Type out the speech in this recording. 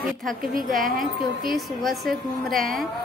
थक भी गए हैं क्योंकि सुबह से घूम रहे हैं।